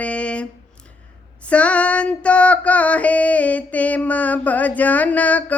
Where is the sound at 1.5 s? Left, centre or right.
Left.